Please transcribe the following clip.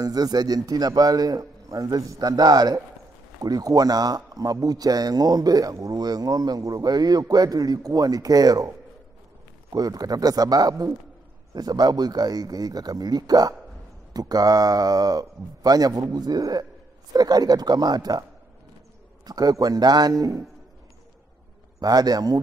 Manzese Argentina pale Manzese Tandale kulikuwa na mabucha ya ng'ombe, ya nguruwe, ng'ombe, nguruwe. Kwa hiyo kwetu ilikuwa ni kero. Kwa hiyo tukatafuta sababu, ile sababu ikakamilika, tukafanya vurugu zile, serikali ikatukamata, tukawekwa ndani. Baada ya muda.